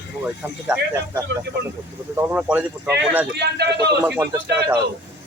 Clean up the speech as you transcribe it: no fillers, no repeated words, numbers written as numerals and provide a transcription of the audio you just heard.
এবং ওইখান থেকে আস্তে আস্তে আস্তে আস্তে আস্তে করতে করতে তখন আমরা কলেজে পড়তাম, আমার মনে আছে প্রথমবার 50 টাকা চাঁদা দিত।